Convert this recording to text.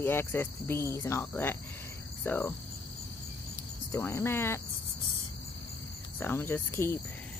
Access to bees and all that. So it's doing that. So I'm gonna just keep.